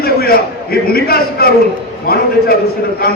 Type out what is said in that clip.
जगूया ही भूमिका स्वीकारून मानवतेच्या दृष्टीनं काम.